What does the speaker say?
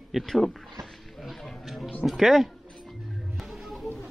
YouTube. Okay.